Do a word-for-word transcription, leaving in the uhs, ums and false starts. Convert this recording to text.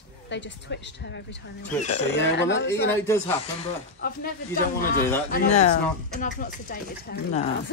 They just twitched her every time they went. Twitched her, yeah. Well, you know, it does happen, but I've never you don't want to do that, do you? No. It's not... And I've not sedated her. No.